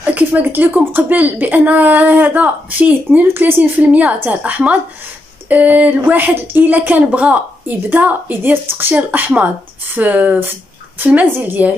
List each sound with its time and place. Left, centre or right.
0.0 s speech: right
8.9 s a woman's voice: right